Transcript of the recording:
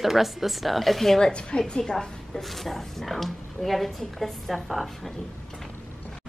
The rest of the stuff. Okay, let's take off this stuff now. We gotta take this stuff off, honey.